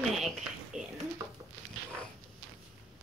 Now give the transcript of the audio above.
Egg in.